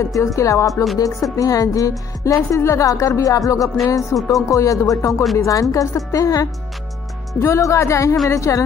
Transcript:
सकती है। उसके अलावा आप लोग देख सकते हैं जी लेसेस लगाकर भी आप लोग अपने सूटों को या दुपट्टों को डिज़ाइन कर सकते हैं। जो लोग आज आए हैं मेरे चैनल।